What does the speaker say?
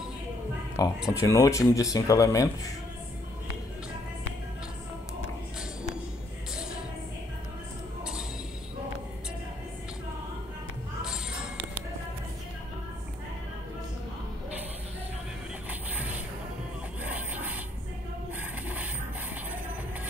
Ó, continua o time de 5 elementos.